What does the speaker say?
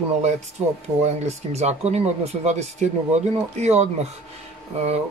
Punoletstvo po engleskim zakonima, odnosno 21 godinu, i odmah.